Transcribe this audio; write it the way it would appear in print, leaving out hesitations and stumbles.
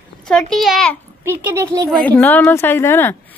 छोटी है, पी के देख ले एक बार। नॉर्मल साइज है ना।